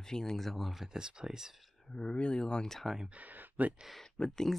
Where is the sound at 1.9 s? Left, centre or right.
Left.